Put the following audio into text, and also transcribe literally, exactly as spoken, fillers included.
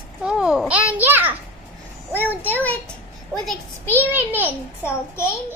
Oh. And yeah, we'll do it with experiments, okay?